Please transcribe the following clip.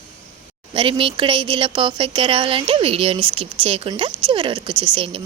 మరి మీకు కూడా ఇది ఇలా పర్ఫెక్ట్గా రావాలంటే వీడియోని స్కిప్ చేయకుండా చివరి వరకు చూసేయండి.